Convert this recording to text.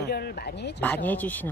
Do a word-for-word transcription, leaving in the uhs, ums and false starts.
배려를 많이 해주셔. 많이 해주시는.